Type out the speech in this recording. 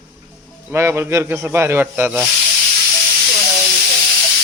बघा बरं, घर कसं भारी वाटतं आता.